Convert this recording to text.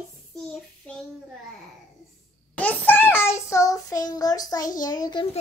See fingers. This side I saw fingers right here. You can.